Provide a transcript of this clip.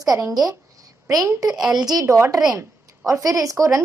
करेंगे print lg.rem और फिर इसको रन।